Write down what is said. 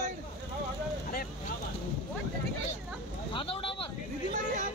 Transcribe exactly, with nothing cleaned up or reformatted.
अरे हाथ उठाओ पर। रिधिमा जी।